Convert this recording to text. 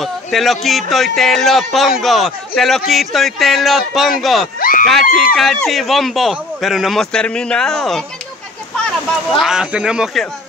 Te lo quito y te lo pongo. Te lo quito y te lo pongo. Cachi, cachi, bombo. Pero no hemos terminado. Ah, tenemos que...